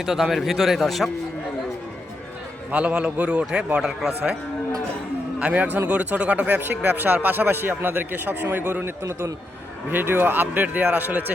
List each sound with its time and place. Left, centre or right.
0.0 s a man's voice: centre
2.7 s a man's voice: right
5.4 s a man's voice: right
9.9 s a man's voice: right